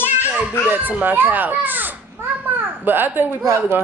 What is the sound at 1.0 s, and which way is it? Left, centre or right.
Speech, right.